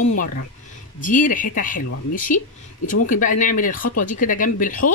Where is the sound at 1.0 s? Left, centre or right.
Left.